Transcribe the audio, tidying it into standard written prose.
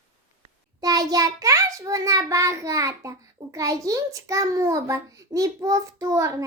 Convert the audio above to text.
Та яка ж вона багата, українська мова неповторна.